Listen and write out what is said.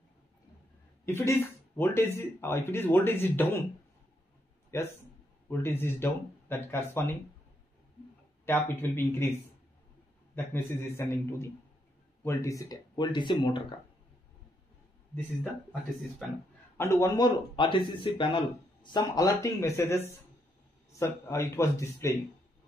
If it is voltage is down, yes, voltage is down, that corresponding tap it will be increased. That message is sending to the OLTC tap, OLTC motor car. This is the RTCC panel. And one more RTCC panel, some alerting messages it was displaying.